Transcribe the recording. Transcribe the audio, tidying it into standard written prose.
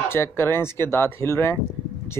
Check करें, इसके दांत हिल रहे हैं।